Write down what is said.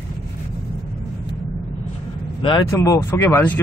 네, 하여튼 뭐 소개 많이 시켜.